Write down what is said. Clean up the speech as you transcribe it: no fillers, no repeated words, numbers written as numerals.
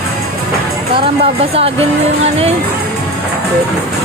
Parang babasagin mo yung ano eh.